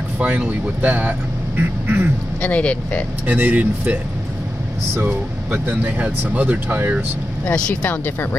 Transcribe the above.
Finally with that. And they didn't fit. And they didn't fit. So, but then they had some other tires. She found different.